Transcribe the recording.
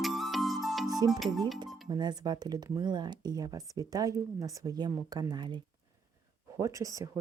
Всім привіт! Мене звати Людмила і я вас вітаю на своєму каналі. Хочу сьогодні